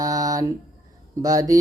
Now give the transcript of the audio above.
বাদি।